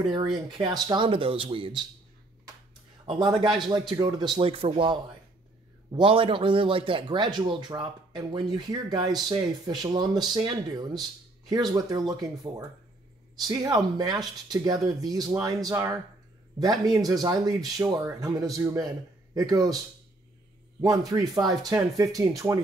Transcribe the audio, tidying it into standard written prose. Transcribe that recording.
Area and cast onto those weeds. A lot of guys like to go to this lake for walleye. Walleye don't really like that gradual drop, and when you hear guys say fish along the sand dunes, here's what they're looking for. See how mashed together these lines are? That means as I leave shore, and I'm going to zoom in, it goes 1, 3, 5, 10, 15, 20,